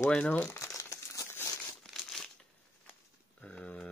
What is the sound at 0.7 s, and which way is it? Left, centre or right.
Crumpling, left.